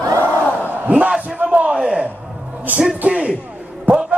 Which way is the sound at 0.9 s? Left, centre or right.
Right.